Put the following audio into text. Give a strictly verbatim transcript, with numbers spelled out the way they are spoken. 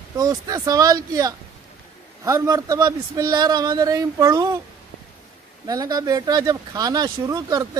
तो उसने सवाल किया, हर मर्तबा बिस्मिल्लाहिर्रहमानिर्रहीम पढ़ूं? मैंने कहा बेटा, जब खाना शुरू करते।